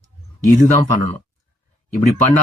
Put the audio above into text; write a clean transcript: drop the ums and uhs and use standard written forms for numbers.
இதுதான் பண்ணணும். இப்படி பண்ணா.